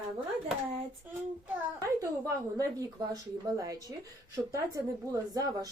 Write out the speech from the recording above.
Молодець. Дайте увагу на вік вашої малечі, щоб таця не була за.